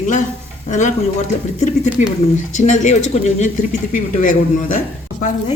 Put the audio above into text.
அதனால் கொஞ்சம் ஓரத்தில் இப்படி திருப்பி திருப்பி விடணுங்க. சின்னதுலேயே வச்சு கொஞ்சம் கொஞ்சம் திருப்பி திருப்பி விட்டு வேக விடணும். அதை பாருங்கள்.